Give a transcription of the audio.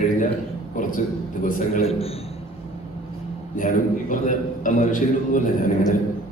കഴിഞ്ഞ കുറച്ച് ദിവസങ്ങളിൽ ഞാനും ഈ പറഞ്ഞ അമാനുഷികനൊന്നുമല്ല, ഞാനിങ്ങനെ.